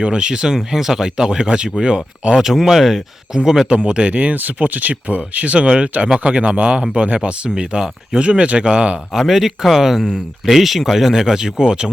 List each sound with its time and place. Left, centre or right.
0.0 s speech: right
4.1 s speech: right
4.4 s speech: right
9.1 s speech: centre